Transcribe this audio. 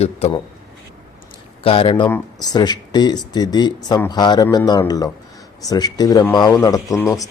ഉത്തമം. കാരണം സൃഷ്ടി സ്ഥിതി സംഹാരം എന്നാണല്ലോ. സൃഷ്ടി ബ്രഹ്മാവ് നടത്തുന്നു.